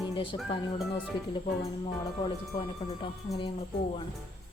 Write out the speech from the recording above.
ശേഷം ഉപ്പാനും കൂടെ ഒന്ന് ഹോസ്പിറ്റലിൽ പോകാനും മോളെ കോളേജിൽ പോകാനൊക്കെ ഉണ്ട് കേട്ടോ. അങ്ങനെ ഞങ്ങൾ പോവുകയാണ്.